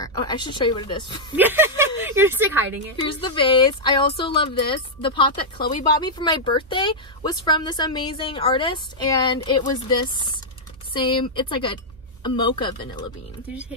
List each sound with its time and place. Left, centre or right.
0.0 s speech: centre
1.3 s a woman's voice: centre
3.0 s speech: centre